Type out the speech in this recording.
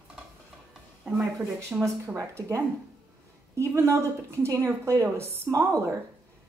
And my prediction was correct again. Even though the container of Play-Doh is smaller,